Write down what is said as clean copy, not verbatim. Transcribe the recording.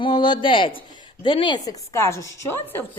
Молодець. Денисик скаже, що це в